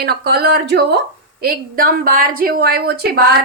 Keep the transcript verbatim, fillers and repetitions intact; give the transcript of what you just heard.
એનો કલર જોવો, એકદમ બાર જેવો આવ્યો છે. બાર.